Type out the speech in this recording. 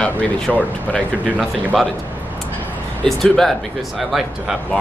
Out really short, but I could do nothing about it. It's too bad because I like to have long.